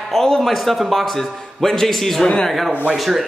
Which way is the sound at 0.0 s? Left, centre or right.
Centre.